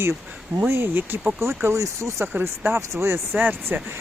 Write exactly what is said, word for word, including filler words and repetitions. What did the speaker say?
Ми, які покликали Ісуса Христа в своє серце.